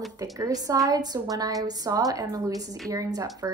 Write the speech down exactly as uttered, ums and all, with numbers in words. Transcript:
The thicker side, so when I saw Ana Luisa's earrings at first,